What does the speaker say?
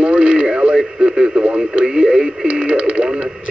Morning, Alex. This is 1380 1.